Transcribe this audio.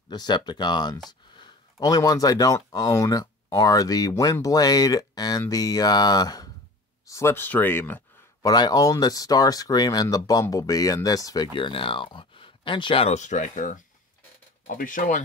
Decepticons. Only ones I don't own are the Windblade and the Slipstream. But I own the Starscream and the Bumblebee and this figure now. And Shadow Striker. I'll be showing